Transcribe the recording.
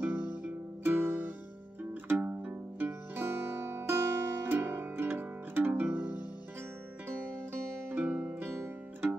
(no speech)